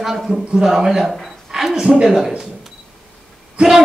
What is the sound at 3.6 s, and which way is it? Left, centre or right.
Speech, centre.